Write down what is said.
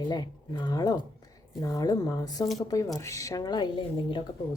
അല്ലേ? നാളും മാസമൊക്കെ പോയി വർഷങ്ങളായില്ലേ എന്തെങ്കിലുമൊക്കെ പോസ്റ്റ്.